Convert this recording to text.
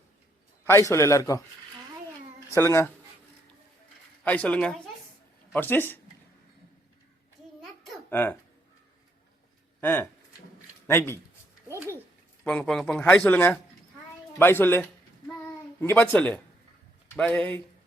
Hi சொல்லு எல்லாருக்கும். சொல்லுங்க, ஹாய் சொல்லுங்க. What's this? ஆ ஆ நைபி. போங்க போங்க போங்க. ஹாய் சொல்லுங்க. பாய் சொல்லு. இங்கே பார்த்து சொல்லு. பாய்.